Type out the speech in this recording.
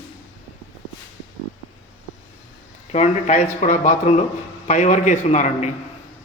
చూడండి, టైల్స్ కూడా బాత్రూంలో పై వరకు వేసి ఉన్నారండి.